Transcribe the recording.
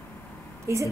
Is it?